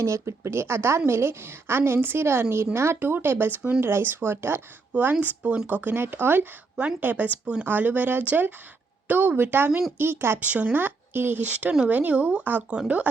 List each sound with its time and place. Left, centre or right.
0.0 s a woman's voice: right; by 12.8 s centre